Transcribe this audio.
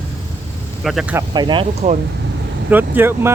เราจะขับไปนะทุกคน รถเยอะมาก